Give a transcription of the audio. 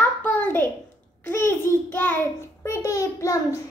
Apple Day, crazy carrot, pretty plums.